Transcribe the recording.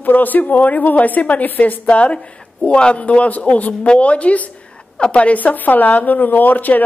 Próximo ônibus vai se manifestar quando os bodes apareçam falando no norte.